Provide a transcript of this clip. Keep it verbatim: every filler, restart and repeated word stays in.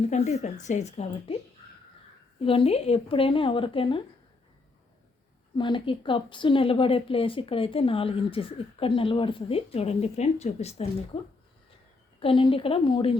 ఎందుకంటే ఇది పెద్ద సైజు కాబట్టి. ఇదిగోండి, ఎప్పుడైనా ఎవరికైనా మనకి కప్స్ నిలబడే ప్లేస్ ఇక్కడైతే నాలుగు ఇంచెస్ ఇక్కడ నిలబడుతుంది. చూడండి ఫ్రెండ్స్, చూపిస్తాను మీకు. ఇక్కడ నుండి ఇక్కడ మూడు.